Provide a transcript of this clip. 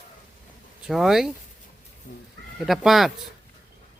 6, এটা 5।